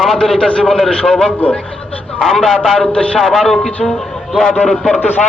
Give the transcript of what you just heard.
আমাদের এটা জীবনের সৌভাগ্য। আমরা তার উদ্দেশ্যে আবারও কিছু দোয়া দরুদ পড়তে চাই।